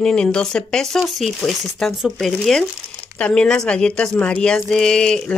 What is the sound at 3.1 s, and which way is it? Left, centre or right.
Speech, left.